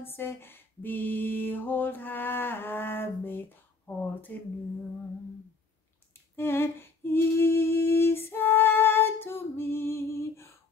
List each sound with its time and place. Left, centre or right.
0.0 s mantra: left
6.3 s humming: left